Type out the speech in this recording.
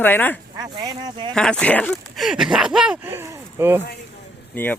ท่าไหร่นะ 500,000 500,000 500,000โอ้ นี่ครับ